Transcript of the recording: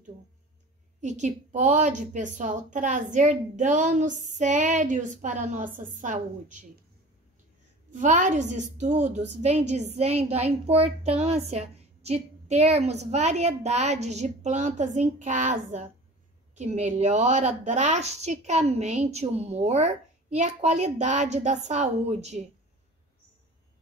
E que pode, pessoal, trazer danos sérios para a nossa saúde. Vários estudos vêm dizendo a importância de termos variedades de plantas em casa, que melhora drasticamente o humor e a qualidade da saúde.